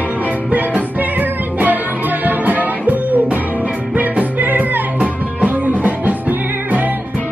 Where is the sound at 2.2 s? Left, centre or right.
Right.